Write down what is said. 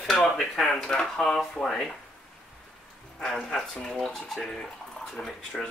Fill up the cans about halfway and add some water to the mixture as